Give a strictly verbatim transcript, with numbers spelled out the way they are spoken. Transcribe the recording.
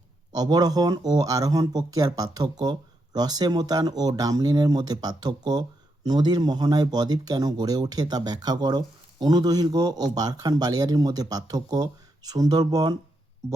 অবরোহণ ও আরোহণ প্রক্রিয়ার পার্থক্য, রসেমোতান ও ডামলিনের মধ্যে পার্থক্য, নদীর মোহনায় বদ্বীপ কেন গড়ে ওঠে তা ব্যাখ্যা করো, অনুদৈর্ঘ্য ও বারখান বালিয়াড়ির মধ্যে পার্থক্য, সুন্দরবন।